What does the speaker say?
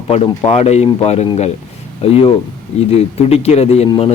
படும் பாடையும் பாருங்கள். ஐயோ, இது துடிக்கிறது என் மனசு.